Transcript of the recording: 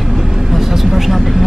Sad smo prošli napred.